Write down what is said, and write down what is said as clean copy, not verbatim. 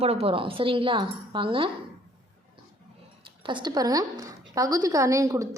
போட போகிறோம். சரிங்களா? வாங்க, ஃபஸ்ட்டு பாருங்கள், பகுதி காரணின்னு கொடுத்து.